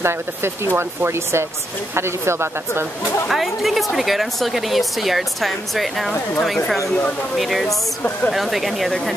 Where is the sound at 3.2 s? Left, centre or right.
Centre.